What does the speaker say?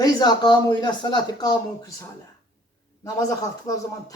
Feyza kamu ila salati kamu küsala. Namaza kalktıkları zaman.